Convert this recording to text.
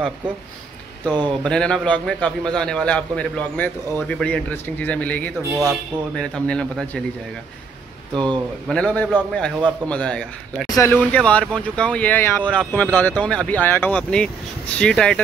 आपको। तो बने रहना ब्लॉग में, काफ़ी मज़ा आने वाला है आपको मेरे ब्लॉग में। तो और भी बड़ी इंटरेस्टिंग चीज़ें मिलेगी, तो वो आपको मेरे थंबनेल में पता चल ही जाएगा। तो बने रहो मेरे ब्लॉग में, I hope आपको मज़ा आएगा। सैलून के बाहर पहुंच चुका हूँ, ये है यहाँ, और आपको मैं बता देता हूँ मैं अभी आया हूँ अपनी स्ट्रीट राइडर।